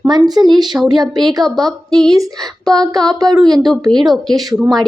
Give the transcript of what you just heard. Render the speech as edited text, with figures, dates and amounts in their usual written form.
ಮನಸ್ಸಲ್ಲಿ ಶೌರ್ಯ ಬೇಗ ಬಾ, ಪ್ಲೀಸ್ ಬಾ, ಕಾಪಾಡು ಎಂದು ಬೇಡೋಕೆ ಶುರು ಮಾಡಿ.